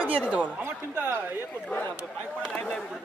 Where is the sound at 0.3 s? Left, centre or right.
Centre.